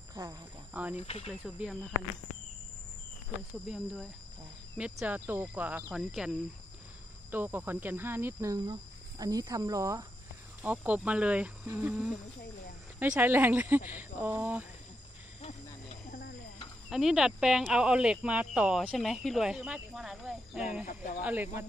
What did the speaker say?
ค่ะ อ๋อ นี่คลุกไรโซเบียมนะคะนี่ ไรโซเบียมด้วย ค่ะ เม็ดจะโตกว่าขอนแก่น โตกว่าขอนแก่น 5นิดนึงเนาะ อันนี้ทำล้อ อ๋อกบมาเลย ไม่ใช่แรง ไม่ใช้แรงเลย อ๋อ อันนี้ดัดแปลงเอาเหล็กมาต่อใช่ไหมพี่รวย ซื้อมาติหัวหน้ารวย เออเอาเหล็กมา